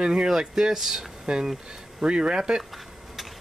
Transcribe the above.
In here like this and rewrap it.